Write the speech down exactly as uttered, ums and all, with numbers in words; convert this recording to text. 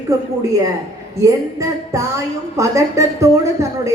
இருக்கக்கூடிய எந்த தாயும் பதட்டத்தோடு தன்னுடைய.